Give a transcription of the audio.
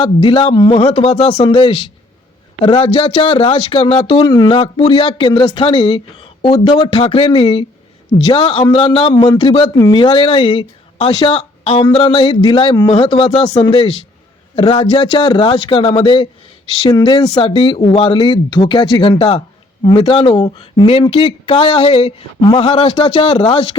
दिला महत्त्वाचा संदेश. राज्याच्या राजकारणातून नागपूर या केंद्रस्थानी उद्धव ठाकरेंनी ज्या आमदारांना मंत्रिपद मिळाले नाही, अशा आमदारांनाही दिलाय महत्त्वाचा संदेश. राज्याच्या राजकारणामध्ये शिंदेंसाठी वारली धोक्याची घंटा. मित्रांनो, नेमकी काय आहे महाराष्ट्राच्या?